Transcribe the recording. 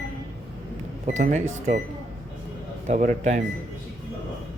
প্রথমে স্টপ, তারপরে টাইম।